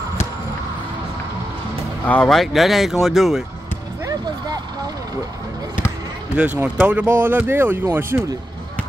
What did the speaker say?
All right, that ain't gonna do it. Where was that going? You just gonna throw the ball up there or you gonna shoot it?